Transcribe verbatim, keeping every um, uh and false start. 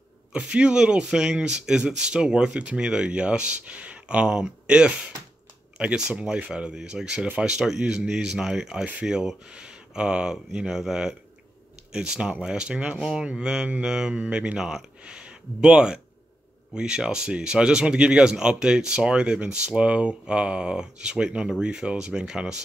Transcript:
A few little things. Is it still worth it to me though? Yes. Um, if I get some life out of these. Like I said, if I start using these and I, I feel, uh, you know, that it's not lasting that long, then uh, maybe not. But we shall see. So I just wanted to give you guys an update. Sorry they've been slow. Uh, just waiting on the refills have been kind of